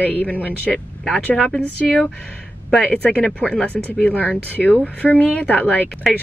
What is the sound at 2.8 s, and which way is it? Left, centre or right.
Speech, left.